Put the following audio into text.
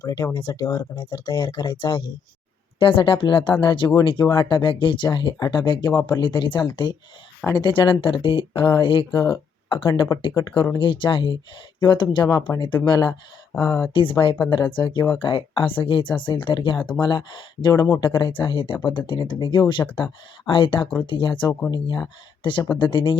कपडे ठेवण्यासाठी ऑर्गनायझर तयार करायचा आहे. त्यासाठी आपल्याला तांदळाची गोणी किंवा आटा बॅग घ्यायची आहे. आटा बॅग वापरली तरी चालते. आणि त्याच्यानंतर ते एक अखंड पट्टी कट करून घ्यायची आहे किंवा तुमच्या मापाने तुम्हाला 30 बाय 15चं किंवा काय असं घ्यायचं असेल तर घ्या. तुम्हाला जेवढं मोठं करायचं आहे त्या पद्धतीने तुम्ही घेऊ शकता. आयत आकृती घ्या, चौकोनी घ्या, तशा पद्धतीने.